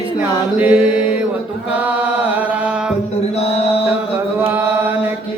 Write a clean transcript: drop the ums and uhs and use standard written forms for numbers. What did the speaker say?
ज्ञानदेव तुकाराम. पंढरीनाथ भगवान की.